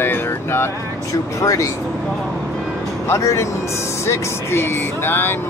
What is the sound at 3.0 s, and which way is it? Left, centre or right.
Speech, left.